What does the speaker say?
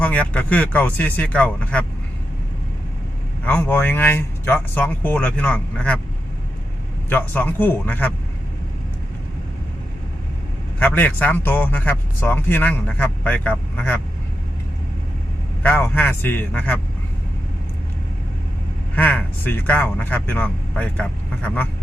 ของแอดก็คือ9449นะครับ เอาบอกยังไง เจาะสองคู่เลยพี่น้องนะครับ เจาะสองคู่นะครับ ครับเลข3โตวนะครับสองที่นั่งนะครับ ไปกลับนะครับ954นะครับ549นะครับ พี่น้องไปกลับนะครับเนาะ